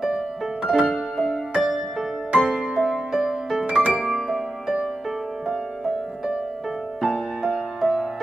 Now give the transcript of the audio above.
(no speech)